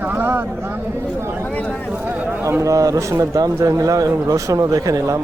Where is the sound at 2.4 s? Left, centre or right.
Right.